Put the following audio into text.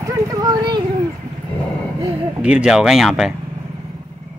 गिर जाओगा यहाँ पे।